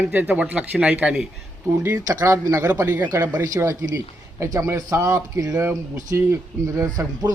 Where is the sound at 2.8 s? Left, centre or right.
Right.